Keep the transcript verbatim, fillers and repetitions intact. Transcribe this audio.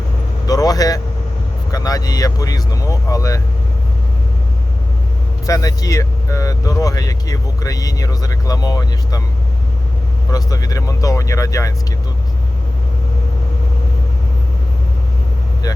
Дороги в Канаді є по-різному, але це не ті е, дороги, які в Україні розрекламовані, що там просто відремонтовані радянські. Тут, як